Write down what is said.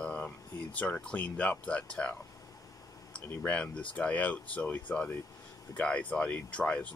He had sort of cleaned up that town, and he ran this guy out. So the guy thought he'd try his